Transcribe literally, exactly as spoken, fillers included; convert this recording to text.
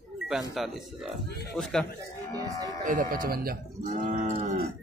पैंतालीस हज़ार। उसका? ਇਹਦਾ ਪਚਵੰਜਾ।